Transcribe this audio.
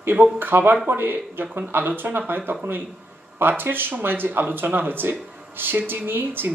এবং খাবার পরে যখন আলোচনা হয় তখন ওই পাঠের সময় যে আলোচনা হয়েছে সেটি নিয়েই।